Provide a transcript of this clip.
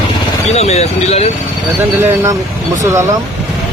কি নাম এই রেশন ডিলারের? রেশন ডিলারের নাম মুর্শিদ আলম।